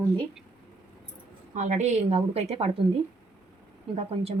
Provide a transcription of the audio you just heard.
ఉంది. ఆల్రెడీ ఇంకా ఉడకైతే పడుతుంది. ఇంకా కొంచెం.